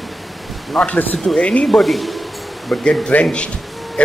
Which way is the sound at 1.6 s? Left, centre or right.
Centre.